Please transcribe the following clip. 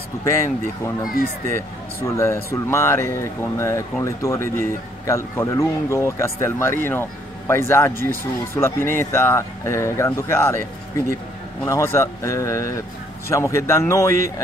Stupendi, con viste sul mare, con le torri di Collelungo, Castelmarino, paesaggi sulla pineta Granducale, quindi una cosa diciamo che da noi